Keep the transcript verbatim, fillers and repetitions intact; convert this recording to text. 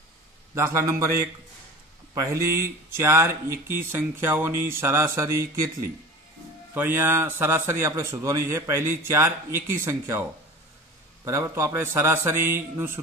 દાખલા નંબર એક, પહેલી ચાર એકી સંખ્યાઓની સરાસરી કેટલી? તો અહીંયા સરાસરી આપણે શોધવાની છે, પહેલી ચાર એકી સંખ્યાઓ, બરાબર? તો આપણે સરાસરીનું.